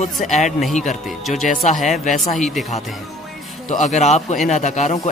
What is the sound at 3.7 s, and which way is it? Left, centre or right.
A man's voice, left.